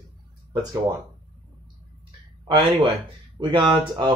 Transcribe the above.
Let's go on. All right, anyway, we got